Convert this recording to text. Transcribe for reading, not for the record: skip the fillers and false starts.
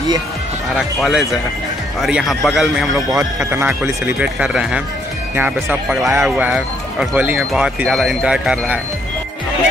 ये हमारा कॉलेज है और यहाँ बगल में हम लोग बहुत खतरनाक होली सेलिब्रेट कर रहे हैं। यहाँ पे सब पगलाया हुआ है और होली में बहुत ही ज़्यादा एंजॉय कर रहा है।